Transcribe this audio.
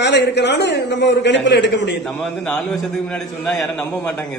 மேல இருக்கலாம்னு நம்ம ஒரு கணிப்புல எடுக்க முடியும். நம்ம வந்து 4 வருஷத்துக்கு முன்னாடி சொன்னா யாரும் நம்ப மாட்டாங்க.